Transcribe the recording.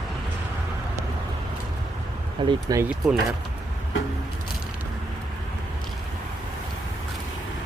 ผลิตในญี่ปุ่นครับ